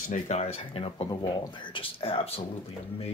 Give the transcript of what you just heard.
Snake Eyes hanging up on the wall. They're just absolutely amazing.